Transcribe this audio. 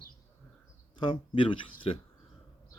Tam 1,5 litre.